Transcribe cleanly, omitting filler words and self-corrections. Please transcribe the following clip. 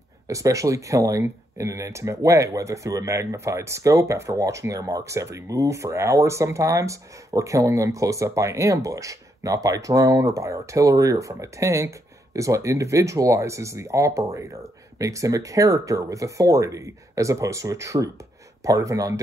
Especially killing in an intimate way, whether through a magnified scope after watching their marks every move for hours sometimes, or killing them close up by ambush, not by drone or by artillery or from a tank, is what individualizes the operator, makes him a character with authority as opposed to a troop, part of an